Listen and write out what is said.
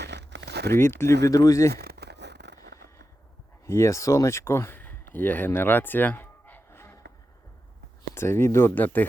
Привіт, любі друзі! Є сонечко, є генерація. Це відео для тих,